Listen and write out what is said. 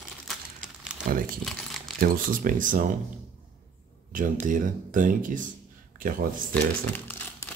Olha aqui, temos suspensão dianteira, tanques, que é a roda esterça.